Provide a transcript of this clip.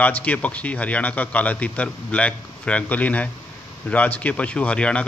राजकीय पक्षी हरियाणा का काला तीतर ब्लैक फ्रैंकोलिन है। राजकीय पशु हरियाणा।